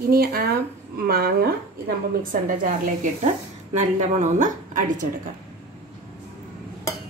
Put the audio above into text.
ഇനി ആ മാങ്ങ നമ്മൾ മിക്സറിന്റെ ജാറിലേക്കിട്ട് നല്ലവണ്ണം ഒന്ന് അടിച്ചെടുക്കാം.